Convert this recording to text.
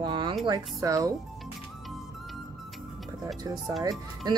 Along like so. Put that to the side. And